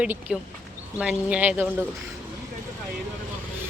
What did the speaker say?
പിടിക്കും മഞ്ഞായതുകൊണ്ട്.